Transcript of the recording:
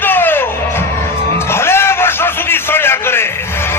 ભલે વર્ષો સુધી સડ્યા કરે.